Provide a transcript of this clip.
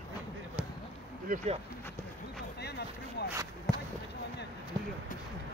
Илюш, я. Вы постоянно открываетесь. Давайте сначала мяч.